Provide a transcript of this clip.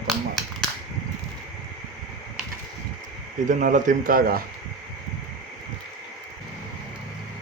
Tama. Idun na la tim kaga.